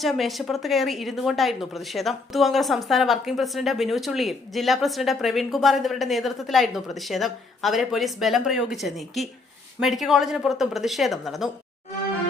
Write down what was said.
മേശപ്പുറത്ത് കയറി ഇരുന്നു കൊണ്ടായിരുന്നു പ്രതിഷേധം. യൂത്ത് കോൺഗ്രസ് സംസ്ഥാന വർക്കിംഗ് പ്രസിഡന്റ് ബിനു ചുള്ളിയിൽ, ജില്ലാ പ്രസിഡന്റ് പ്രവീൺകുമാർ എന്നിവരുടെ നേതൃത്വത്തിലായിരുന്നു പ്രതിഷേധം. അവരെ പോലീസ് ബലം പ്രയോഗിച്ച് നീക്കി. മെഡിക്കൽ കോളേജിന് പുറത്തും പ്രതിഷേധം നടന്നു.